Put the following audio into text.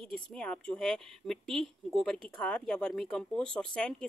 जिसमें आप जो है मिट्टी, गोबर की खाद या वर्मी कंपोस्ट और सैंड के